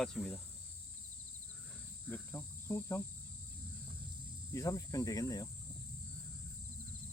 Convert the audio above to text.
밭입니다. 몇 평? 20평? 20, 30평 되겠네요.